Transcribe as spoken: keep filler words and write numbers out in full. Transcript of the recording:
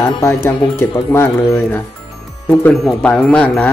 ารปายจังคงเจ็บมากๆเลยนะ นุกเป็นห่วงปายมากๆนะ